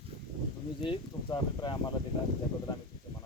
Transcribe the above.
तुम्ही जे तुमचा अभिप्राय आम्हाला दिला त्याबद्दल आम्ही तुमच्या मना.